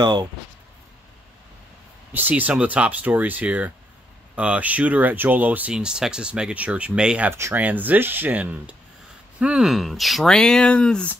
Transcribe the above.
So, you see some of the top stories here. Shooter at Joel Osteen's Texas megachurch may have transitioned. Trans.